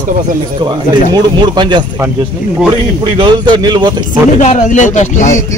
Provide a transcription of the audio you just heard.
మూడు పని చేస్తాయి. ఇప్పుడు ఈ రోజులతో నీళ్లు పోతాయి.